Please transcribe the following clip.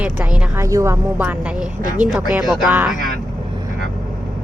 ใจนะคะ อยู่ว่าหมู่บ้านใดได้ยินเฒ่าแก่บอกว่า เดี๋ยวไปเจอกันหน้างานนะครับ